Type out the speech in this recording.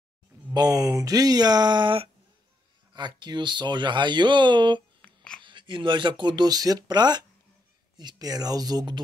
Bom dia! Aqui o sol já raiou e nós já acordou cedo pra esperar o jogo do